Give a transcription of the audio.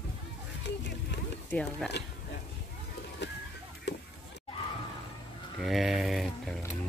Tiao ra. ကဲ တဂီၤည